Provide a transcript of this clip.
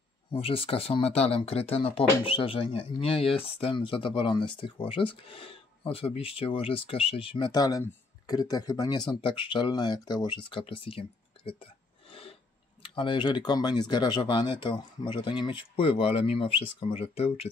Łożyska są metalem kryte, no powiem szczerze, nie jestem zadowolony z tych łożysk. Osobiście łożyska 6 metalem kryte chyba nie są tak szczelne jak te łożyska plastikiem kryte. Ale jeżeli kombajn jest garażowany, to może to nie mieć wpływu, ale mimo wszystko może pył czy